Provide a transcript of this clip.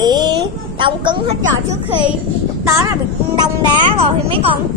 Đông cứng hết rồi trước khi tới là bị đông đá rồi thì mấy con.